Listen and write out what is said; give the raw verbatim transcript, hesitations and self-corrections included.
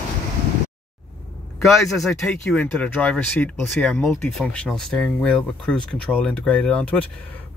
Guys, as I take you into the driver's seat, we'll see our multifunctional steering wheel with cruise control integrated onto it.